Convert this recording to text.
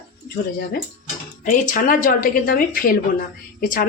ঝরে যাবে। আর এই ছানার জলটা কিন্তু আমি ফেলবো না, এই ছানা।